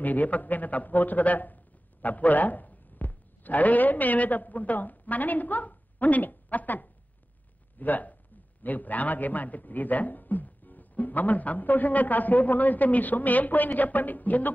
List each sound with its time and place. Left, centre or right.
0.0 s a man's voice: left